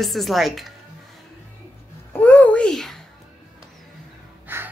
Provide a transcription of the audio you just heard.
This is like, woo-wee.